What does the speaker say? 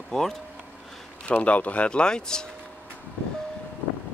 Support, front auto headlights.